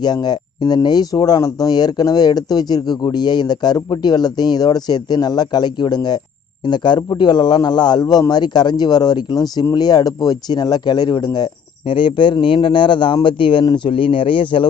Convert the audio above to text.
இந்த நெய் சூடானதும் ஏற்கனவே எடுத்து வச்சிருக்கக்கூடிய இந்த கருப்பட்டி வெல்லத்தையும் இதோடு சேர்த்து நல்லா கலக்கி விடுங்க. இந்த கருப்பட்டி வெல்லம்லாம் நல்லா அல்வா மாதிரி கரைஞ்சி வர வரைக்கும் சிம்லேயே அடுப்பு வச்சு நல்லா கிளறி விடுங்க. நிறைய பேர் நீண்ட நேரம் தாம்பத்தியம் வேணும்னு சொல்லி நிறைய செலவு.